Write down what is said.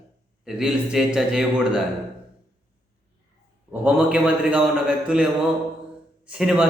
Reels చేయొచ్చా చేయకూడదా అని. ఉప ముఖ్యమంత్రిగా ఉన్న వ్యక్తులేమో సినిమా.